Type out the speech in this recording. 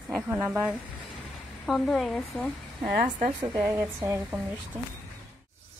এখন আবার বন্ধ হয়ে গেছে, রাস্তা শুকিয়ে গেছে, এরকম বৃষ্টি।